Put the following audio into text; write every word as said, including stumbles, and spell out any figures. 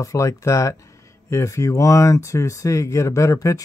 Like that. If you want to see, get a better picture.